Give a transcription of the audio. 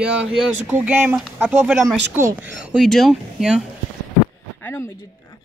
Yeah, it's a cool game. I played it at my school. What you do? Yeah. I know me did.